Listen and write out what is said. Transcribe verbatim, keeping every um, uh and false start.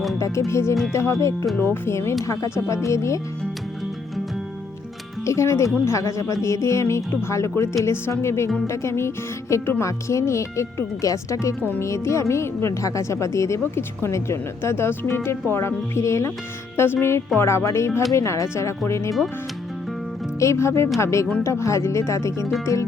বেগুনটাকে ভেজে নিতে হবে একটু লো ফ্লেমে ঢাকা চাপা দিয়ে দিয়ে। এখানে দেখুন, ঢাকা চাপা দিয়ে দিয়ে আমি একটু ভালো করে তেলের সঙ্গে বেগুনটাকে আমি একটু মাখিয়ে নিয়ে একটু গ্যাসটাকে কমিয়ে দিয়ে আমি ঢাকা চাপা দিয়ে দেবো কিছুক্ষণের জন্য। তা দশ মিনিটের পর আমি ফিরে এলাম। দশ মিনিট পর আবার এইভাবে নাড়াচাড়া করে নেব। এইভাবে বেগুনটা ভাজলে তাতে কিন্তু তেল।